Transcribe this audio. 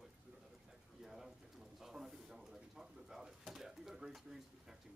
Because we don't have a Connect room. Yeah, I don't have a Connect room. This is part of my demo, but I can talk a bit about it. Yeah. We've had a great experience with the Connect team.